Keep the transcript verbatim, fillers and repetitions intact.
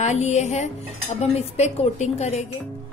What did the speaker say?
लिए है। अब हम इस पे कोटिंग करेंगे।